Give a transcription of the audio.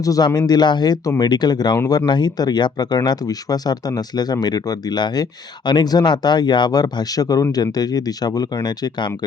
जो जामीन दिला आहे तो मेडिकल ग्राउंडवर नाही, तर या प्रकरणात विश्वासार्हता नसल्याच्या मेरिटवर दिला आहे. अनेक जण आता यावर भाष्य करून जनतेची दिशाभूल करण्याचे काम.